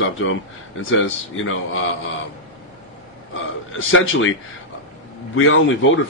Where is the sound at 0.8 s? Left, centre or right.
Left.